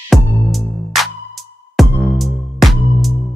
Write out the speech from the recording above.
(no speech)